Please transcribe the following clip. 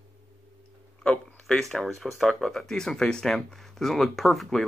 Oh, face stand. We're supposed to talk about that. Decent face stand. Doesn't look perfectly